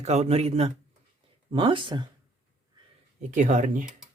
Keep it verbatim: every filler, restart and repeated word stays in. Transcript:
Така однорідна маса, які гарні.